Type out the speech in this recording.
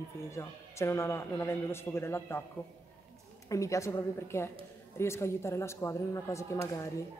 Difesa, cioè non avendo lo sfogo dell'attacco. E mi piace proprio perché riesco a aiutare la squadra in una cosa che magari